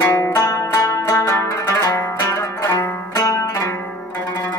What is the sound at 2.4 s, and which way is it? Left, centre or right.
Zither, left.